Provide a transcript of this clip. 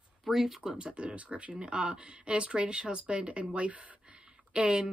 Brief glimpse at the description. An estranged husband and wife in